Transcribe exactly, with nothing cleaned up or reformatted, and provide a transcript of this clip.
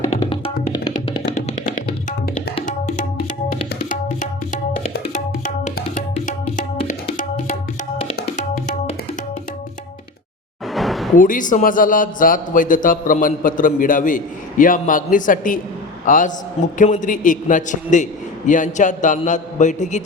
कोळी समाजाला जात वैधता प्रमाणपत्र मिळावे या मागणीसाठी आज मुख्यमंत्री एकनाथ शिंदे यांच्या दालनात बैठकीत.